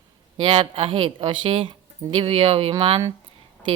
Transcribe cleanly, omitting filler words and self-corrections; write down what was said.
यात आहेत असे दिव्य विमान.